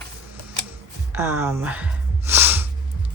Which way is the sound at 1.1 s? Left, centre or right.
Centre.